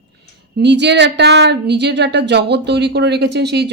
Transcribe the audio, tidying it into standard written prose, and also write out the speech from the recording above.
নিজের একটা জগৎ তৈরি করে রেখেছেন, সেই।